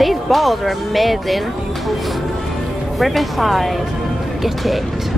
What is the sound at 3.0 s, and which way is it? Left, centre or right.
Speech, centre.